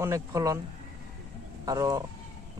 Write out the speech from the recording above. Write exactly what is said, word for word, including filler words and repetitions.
অনেক ফলন আরো।